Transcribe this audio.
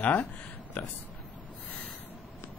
Atas.